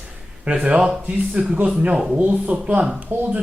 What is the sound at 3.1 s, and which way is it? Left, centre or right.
Speech, right.